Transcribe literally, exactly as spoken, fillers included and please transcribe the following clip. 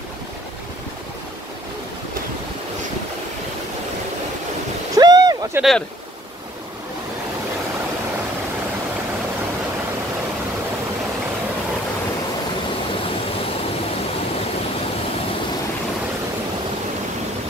Sih, masih ada ya?